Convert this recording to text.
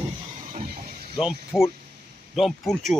Don't pull, don't pull too.